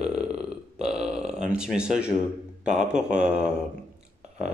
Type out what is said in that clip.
Un petit message par rapport à